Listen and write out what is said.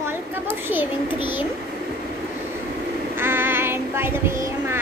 Small cup of shaving cream. And by the way,